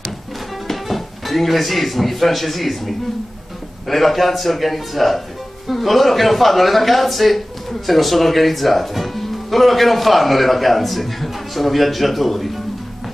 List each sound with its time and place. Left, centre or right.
0.7 s a man's voice: centre